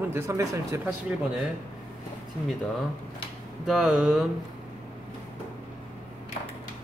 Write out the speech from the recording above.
돼. 337 81번에 T입니다. 그 다음.